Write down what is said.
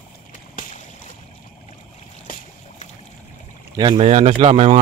Yan, may ano sila, may mga